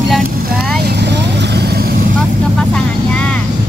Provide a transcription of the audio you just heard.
92 yaitu tos ke pasangannya.